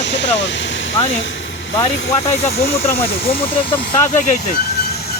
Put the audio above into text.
क्षेत्रावर आणि बारीक वाटायचा गोमूत्रामध्ये. गोमूत्र एकदम ताजं घ्यायचं आहे.